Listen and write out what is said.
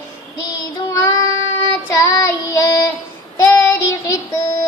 दुआ चाहिए, तेरी।